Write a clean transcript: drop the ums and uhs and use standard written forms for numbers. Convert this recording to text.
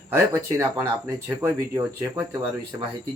હવે પછીના પણ આપને જે કોઈ વિડીયો, જે કોઈ તહેવાર વિશે માહિતી.